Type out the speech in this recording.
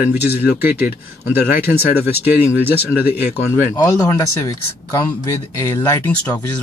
Which is located on the right hand side of your steering wheel just under the aircon vent. All the Honda Civics come with a lighting stalk which is